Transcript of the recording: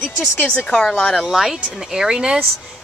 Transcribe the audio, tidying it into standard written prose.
It just gives the car a lot of light and airiness.